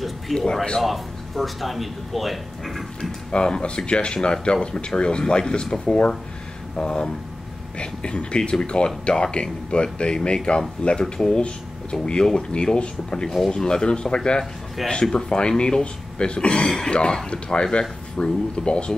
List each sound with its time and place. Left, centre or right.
0.3 s speech: centre
0.8 s speech: centre
3.0 s speech: centre
14.8 s speech: centre
15.1 s speech: left